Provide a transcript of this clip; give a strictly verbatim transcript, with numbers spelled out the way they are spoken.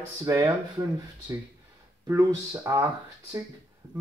zweiundfünfzig plus achtzig.